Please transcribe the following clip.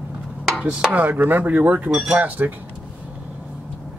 Just snug. Remember, you're working with plastic.